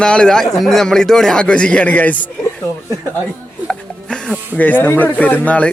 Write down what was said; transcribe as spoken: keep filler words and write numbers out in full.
നാളിതാ ഇന്ന് നമ്മൾ ഇതോടെ ആഘോഷിക്കുകയാണ് ഗൈസ്. ഗൈസ്, നമ്മൾ പെരുന്നാൾ.